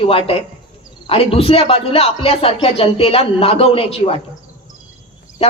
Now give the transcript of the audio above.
वाट आहे आणि दुसऱ्या बाजूला आपल्यासारख्या जनतेला नागवण्याची वाट आहे.